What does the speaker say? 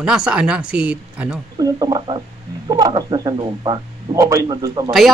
Nasaan na si ano? Gusto niya tumakas. Tumakas na siya noon pa. Sumabay na doon sa mga Kaya